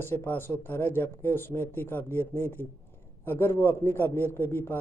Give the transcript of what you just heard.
से पास होता रहा, जबकि उसमें इतनी काबिलियत नहीं थी। अगर वो अपनी काबिलियत पे भी पास।